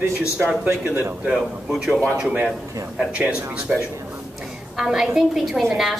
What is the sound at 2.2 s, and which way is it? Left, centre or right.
A woman's voice, centre.